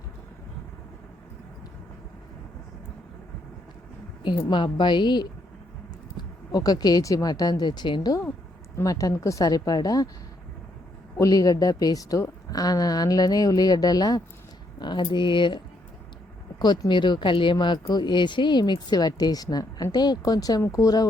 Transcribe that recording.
మా అబ్బాయి 1 KG mutton తెచ్చిండు. మటన్కు సరిపడా ఉల్లిగడ్డ పేస్టు, అందులోనే ఉల్లిగడ్డల అది కొత్తిమీర, కళ్యామాకు వేసి మిక్సీ పట్టేసిన. అంటే కొంచెం కూర.